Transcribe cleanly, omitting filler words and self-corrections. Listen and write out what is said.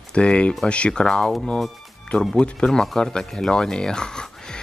Tai aš jį kraunu turbūt pirmą kartą kelionėje.